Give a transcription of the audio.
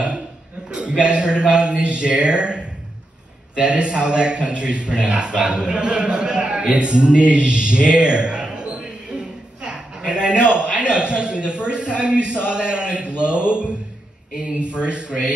You guys heard about Niger? That is how that country is pronounced, by the way. It's Niger. And I know, trust me, the first time you saw that on a globe in first grade,